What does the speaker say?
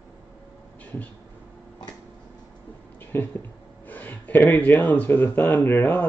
Perry Jones for the Thunder. Oh,